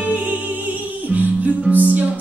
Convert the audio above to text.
Lose.